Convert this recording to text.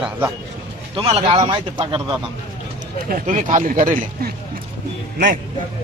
जा. तुम्हाला गाळा माहिती आहे पगार दादा, तुम्ही खाली करेल नाही.